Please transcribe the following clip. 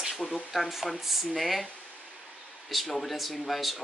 Produkt dann von Sneh. Ich glaube, deswegen war ich